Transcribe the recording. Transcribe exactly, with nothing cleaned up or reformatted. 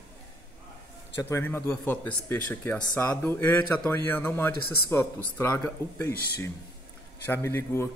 Tia Toinha me mandou a foto desse peixe aqui assado. E tia Toinha, não mande essas fotos, traga o peixe. Já me ligou.